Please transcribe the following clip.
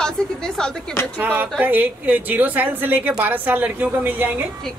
साल से कितने साल तक के बच्चों का होता है? आपका एक 0 साल से लेके 12 साल लड़कियों का मिल जाएंगे।